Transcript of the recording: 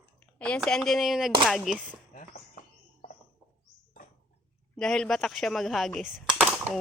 Ayan, si Andy na yung naghagis. Dahil batak siya maghagis.